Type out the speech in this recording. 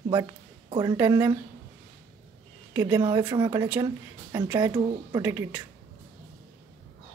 But quarantine them, keep them away from your collection and try to protect it.